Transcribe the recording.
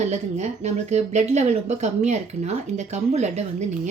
நல்லதுங்க. நம்மளுக்கு blood level ரொம்ப கம்மியாக இருக்குன்னா இந்த கம்பு லட்டை வந்து நீங்கள்